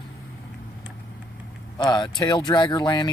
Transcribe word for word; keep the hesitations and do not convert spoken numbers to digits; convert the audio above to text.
Uh, tail dragger landing.